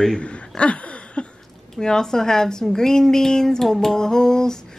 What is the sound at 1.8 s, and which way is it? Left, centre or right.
Speech, centre.